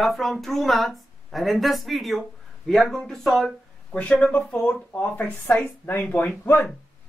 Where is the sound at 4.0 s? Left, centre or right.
Centre.